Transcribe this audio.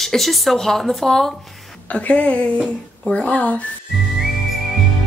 It's just so hot in the fall. Okay, we're off.